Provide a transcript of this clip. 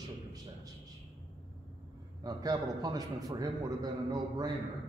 Circumstances. Now, capital punishment for him would have been a no-brainer.